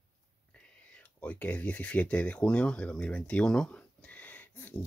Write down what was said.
Hoy, que es 17 de junio de 2021,